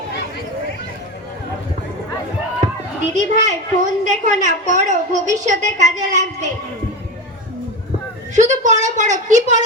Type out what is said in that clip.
দিদি ভাই, ফোন দেখো না, পড়ো, ভবিষ্যতে কাজে লাগবে। শুধু পড়ো পড়ো, কি পড়ো?